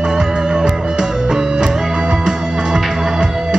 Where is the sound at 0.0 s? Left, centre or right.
Right.